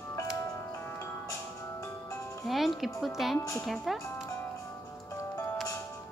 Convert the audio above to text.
Then you can put them together.